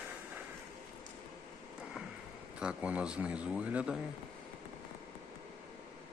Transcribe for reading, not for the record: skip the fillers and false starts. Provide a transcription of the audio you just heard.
Так воно знизу виглядає.